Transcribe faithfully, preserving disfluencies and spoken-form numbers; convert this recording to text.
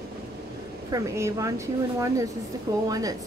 From Avon two in one. This is the cool one. It's